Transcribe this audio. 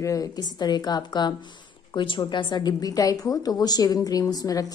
किसी तरह का आपका कोई छोटा सा डिब्बी टाइप हो तो वो शेविंग क्रीम उसमें रखें।